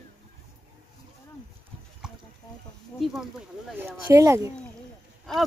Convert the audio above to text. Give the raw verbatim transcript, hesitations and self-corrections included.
কি গন্ধ, ভালো লাগে আমার। সে লাগে।